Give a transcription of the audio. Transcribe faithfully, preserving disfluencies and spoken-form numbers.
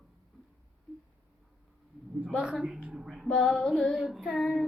Bakın. Bağlı.